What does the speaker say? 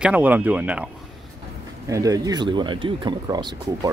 Kind of what I'm doing now. And usually when I do come across a cool part